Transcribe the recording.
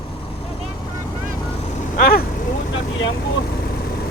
อ่ะ โอ้เจ้าที่ยังกู